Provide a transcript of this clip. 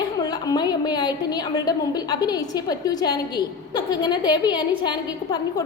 സ്നേഹമുള്ള അമ്മായിയമ്മയായിട്ട് നീ അവളുടെ മുമ്പിൽ അഭിനയിച്ചേ പറ്റൂ ജാനകി എന്നൊക്കെ ഇങ്ങനെ ദേവയാനി ജാനകിക്ക് പറഞ്ഞു.